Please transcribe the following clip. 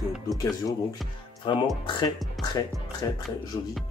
D'occasion, donc vraiment très très très très joli.